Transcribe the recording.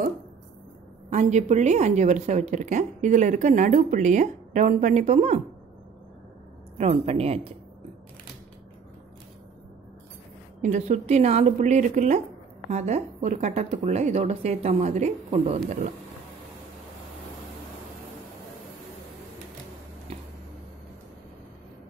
5 புள்ளி 5 வரிசை வச்சுருக்கேன். இதில் இருக்க நடு புள்ளியை ரவுண்ட் பண்ணிப்போமா? ரவுண்ட் பண்ணியாச்சு. இந்த சுற்றி 4 புள்ளி இருக்குல்ல, அதை ஒரு கட்டத்துக்குள்ளே இதோட சேர்த்த மாதிரி கொண்டு வந்துடலாம்.